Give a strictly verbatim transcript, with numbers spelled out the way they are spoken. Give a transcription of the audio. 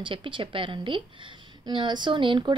చెప్పి చెప్పారండి. సో నేను కూడా.